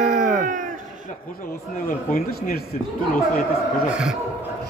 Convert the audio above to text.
Бля, Қожа, осындайлар қойыңдаршы, нервісті. Тура осылай айтасың, Қожа.